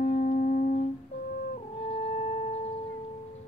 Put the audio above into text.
(no speech)